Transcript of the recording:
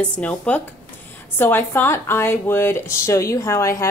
This notebook. So I thought I would show you how I have.